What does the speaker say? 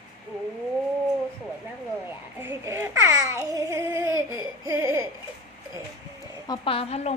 โอ้สวยมากเลยอ่ะ ป๊าป๊าพัดลม